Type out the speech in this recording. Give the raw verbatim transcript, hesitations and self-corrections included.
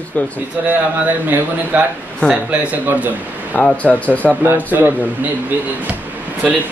করেছেন? ভিতরে আমাদের মেহগনি কাঠ, সাপ্লাই হচ্ছে গর্জন। আচ্ছা আচ্ছা, সাপ্লাই হচ্ছে গর্জন। সলিড।